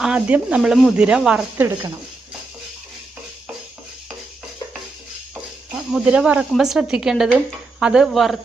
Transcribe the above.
ആദ്യം നമ്മൾ മുതിര വറുത്തെടുക്കണം. മുതിര വറക്കുമ്പോൾ ശ്രദ്ധിക്കേണ്ടത് അത്.